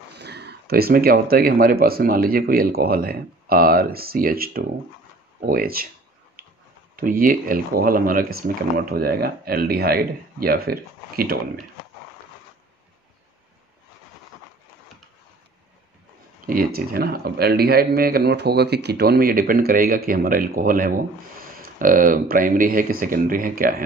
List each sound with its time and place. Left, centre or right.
0.1 s speech: right
7.0 s speech: right
16.4 s speech: right